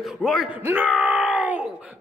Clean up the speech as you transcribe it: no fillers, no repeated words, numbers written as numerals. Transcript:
Right now!